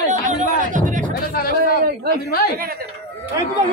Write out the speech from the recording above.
আমির ভাই।